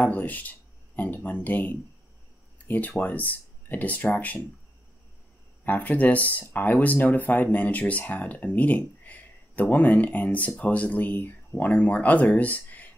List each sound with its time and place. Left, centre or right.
0.0 s speech: left
3.0 s speech: left
5.6 s speech: left